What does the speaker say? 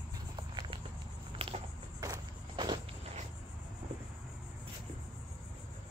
(no speech)